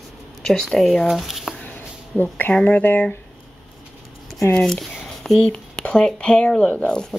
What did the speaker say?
Just a little camera there. And the Pear logo.